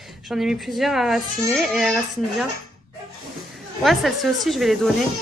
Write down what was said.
J'en ai mis plusieurs à raciner et elles racinent bien. Ouais, celles-ci aussi, je vais les donner.